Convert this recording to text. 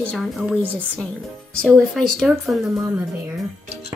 Aren't always the same. So if I start from the mama bear,